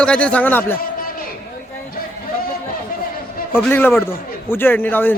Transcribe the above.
काहीतरी सांगा ना आपल्या. पब्लिकला पडतो. उजव्या साईडनी, डाव्या.